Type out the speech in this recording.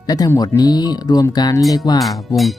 และทั้งหมดนี้รวมกันเรียกว่าวง